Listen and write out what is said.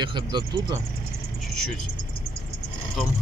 Ехать до туда чуть-чуть, потом.